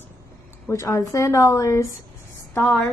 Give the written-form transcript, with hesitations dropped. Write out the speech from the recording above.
Which are sand dollars, stars.